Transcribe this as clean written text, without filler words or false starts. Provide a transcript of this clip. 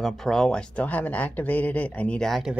Pro. I still haven't activated it. I need to activate.